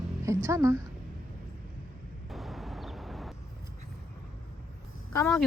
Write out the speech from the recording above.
괜찮아. 까마귀.